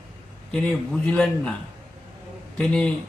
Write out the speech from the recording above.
তিনি বুঝলেন না, তিনি।